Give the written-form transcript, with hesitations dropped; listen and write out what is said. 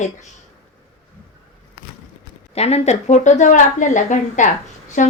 त्यानंतर फोटोजवळ आपल्याला घंटा, शंख.